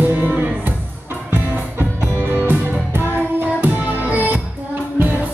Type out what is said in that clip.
I have only come.